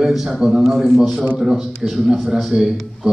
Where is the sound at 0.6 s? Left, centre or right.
Centre.